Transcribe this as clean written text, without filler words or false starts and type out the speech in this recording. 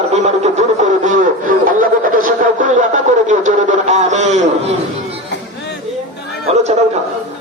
বিমারিকে দূর করে দিও আল্লাহ, তাকে শেখাও করলে আতা করে দিও, জোরে বলুন আমিন। বলো চাঁদা উঠা।